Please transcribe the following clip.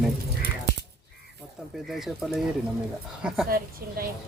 మొత్తం పెద్ద చేపలే ఏరినాం ఇక. సరే, చిన్న.